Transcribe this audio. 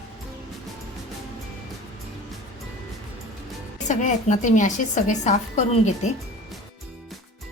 सगळे आहेत ना ते मी असे सगळे साफ करून घेते.